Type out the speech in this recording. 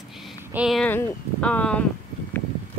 And.